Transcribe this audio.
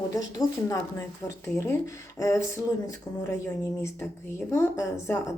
Продаж двокімнатної квартири в Солом'янському районі міста Києва за